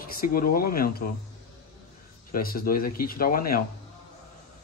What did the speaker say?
Que segura o rolamento, ó. Tirar esses dois aqui e tirar o anel.